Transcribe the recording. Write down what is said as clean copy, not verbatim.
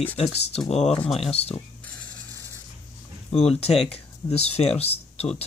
X to power minus 2. We will take this first two.